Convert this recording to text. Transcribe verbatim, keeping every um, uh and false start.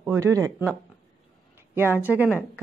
ഒരു രത്നം. യാചകന്.